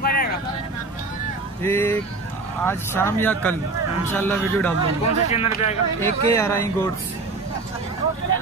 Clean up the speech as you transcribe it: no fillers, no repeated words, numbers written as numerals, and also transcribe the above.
ये आज शाम या कल इंशाल्लाह वीडियो डाल दूंगा। कौन से चैनल पे आएगा? AK Arain goats.